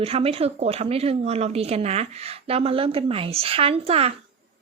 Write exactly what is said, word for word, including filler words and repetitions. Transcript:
ทำให้เธอโกรธทำให้เธองอนเราดีกันนะ แล้วมาเริ่มกันใหม่ ฉันจะ